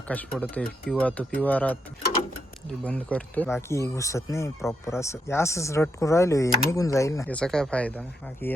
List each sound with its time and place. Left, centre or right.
0.1 s speech: centre